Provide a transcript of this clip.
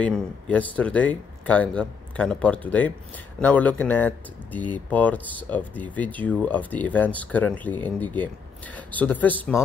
Yesterday, kinda part today. Now we're looking at the parts of the video of the events currently in the game. So the first